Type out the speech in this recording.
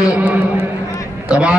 कमाल।